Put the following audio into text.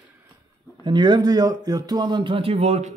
And you have your 220 volt